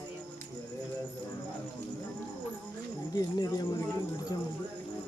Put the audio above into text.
வண்டி என்ன எரியாமல் இருக்குது, வெடிக்காமல் இருக்குது.